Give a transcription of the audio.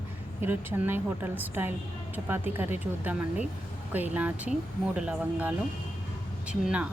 ఈరోజు Chennai hotel style chapati curry చూద్దామండి. ఒక ఇలాచి, 3 లవంగాలు, చిన్న